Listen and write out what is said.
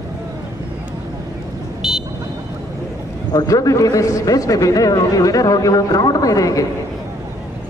और जो भी टीम इस मैच में विनर होगी वो ग्राउंड में रहेंगे।